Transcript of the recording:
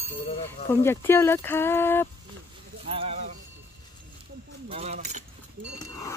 ผมอยากเที่ยวแล้วครับ มามามามามา